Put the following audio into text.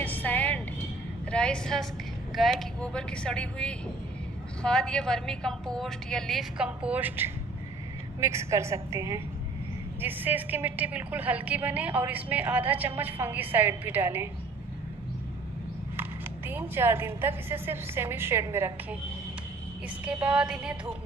Sand, rice husk, गाय की गोबर की सड़ी हुई खाद या वर्मी कंपोस्ट या leaf compost mix कर सकते हैं, जिससे इसकी मिट्टी बिल्कुल हल्की बने। और इसमें आधा चम्मच फंगीसाइड भी डालें। 3-4 दिन तक इसे सिर्फ सेमी शेड में रखें। इसके बाद इन्हें धूप।